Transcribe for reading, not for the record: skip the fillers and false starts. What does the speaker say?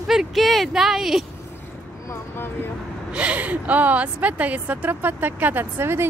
Perché? Dai! Mamma mia. Oh, aspetta che sto troppo attaccata, non si vede.